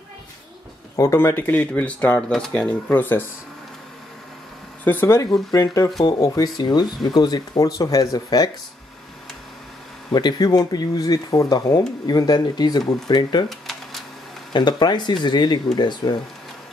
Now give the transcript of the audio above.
Automatically it will start the scanning process. So it's a very good printer for office use because it also has a fax. But if you want to use it for the home, even then it is a good printer. And the price is really good as well.